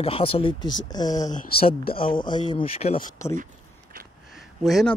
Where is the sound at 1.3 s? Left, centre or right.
Left.